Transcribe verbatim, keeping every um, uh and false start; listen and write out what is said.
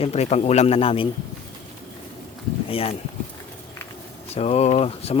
Siyempre, pang ulam na namin. Ayan. So, sa